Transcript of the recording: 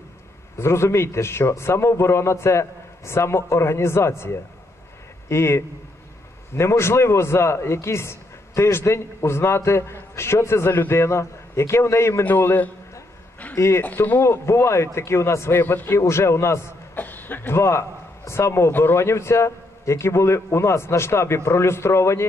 Зрозумійте, що самооборона – це самоорганізація. І неможливо за якийсь тиждень узнати, що це за людина, яке в неї минуле. І тому бувають такі у нас випадки. Уже у нас два самооборонівця, які були у нас на штабі пролюстровані.